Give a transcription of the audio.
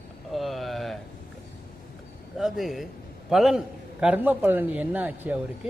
அதாவது பலன், கர்ம பலன் என்ன ஆச்சு அவருக்கு?